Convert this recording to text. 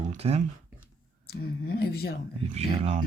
Żółtym I w zielonym. I w zielonym.